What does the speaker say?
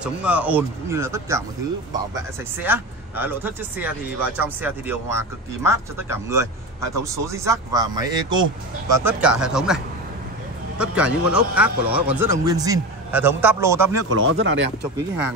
Chống ồn cũng như là tất cả mọi thứ bảo vệ sạch sẽ. Đấy, nội thất chiếc xe thì vào trong xe thì điều hòa cực kỳ mát cho tất cả mọi người. Hệ thống số zigzag và máy eco và tất cả hệ thống này, tất cả những con ốc ác của nó còn rất là nguyên zin. Hệ thống táp lô táp nước của nó rất là đẹp cho quý khách hàng.